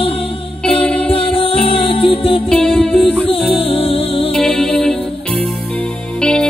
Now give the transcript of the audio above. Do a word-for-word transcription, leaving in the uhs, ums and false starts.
Antara kita terpisah.